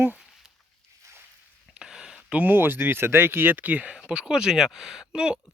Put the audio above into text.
Тому ось дивіться, деякі є такі пошкодження. Ну,